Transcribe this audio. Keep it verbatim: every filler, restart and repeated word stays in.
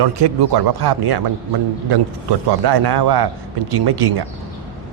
ลองเช็คดูก่อนว่าภาพนี้มันมันยังตรวจสอบได้นะว่าเป็นจริงไม่จริงอ่ะ